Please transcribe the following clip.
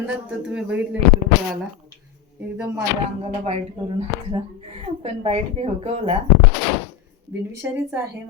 तर तुम्ही बघितलं, इकडे पळाला एकदम माझ्या अंगाला बाईट करून आला, पण बाईट मी हुकवला. बिनविषारीच आहे.